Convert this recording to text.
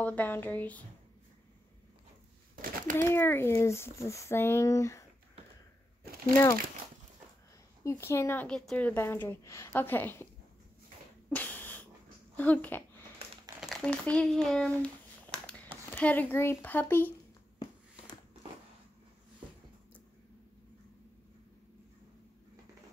The boundaries. There is the thing. No. You cannot get through the boundary. Okay. Okay. We feed him Pedigree Puppy.